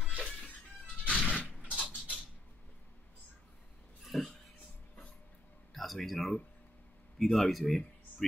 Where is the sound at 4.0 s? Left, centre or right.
Centre.